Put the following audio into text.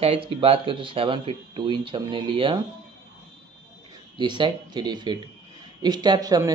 Size की बात करें तो 7 फीट 2 इंच हमने लिया, this side 3 feet. इस टाइप से हमने।